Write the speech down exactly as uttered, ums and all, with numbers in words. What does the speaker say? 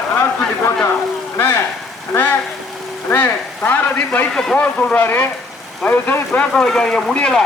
போட்டா. அண்ணே அண்ணே அண்ணே, சாரதி பைக்கை போக சொல்றாரு. தயவு செய்து பேச வைக்காதீங்க, முடியல.